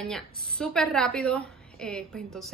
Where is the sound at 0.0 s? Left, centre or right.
Centre.